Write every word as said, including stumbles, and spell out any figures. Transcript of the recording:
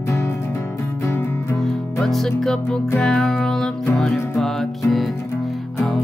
What's a couple grand roll up on your pocket?